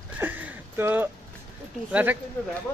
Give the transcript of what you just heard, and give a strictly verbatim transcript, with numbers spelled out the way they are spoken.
तो वैसे।